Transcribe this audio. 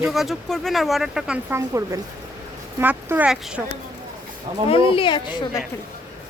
যোগাযোগ করবেন আর অর্ডারটা কনফার্ম করবেন। মাত্র 100, অনলি 100। দেখেন।